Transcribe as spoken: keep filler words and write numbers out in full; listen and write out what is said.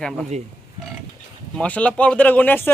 আমরা। জি। মাশাআল্লাহ, পর্বতের গনে আসছে।